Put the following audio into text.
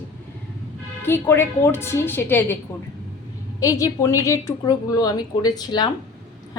কি করে করছি সেটাই দেখুন। এই যে পনিরের টুকরোগুলো আমি করেছিলাম।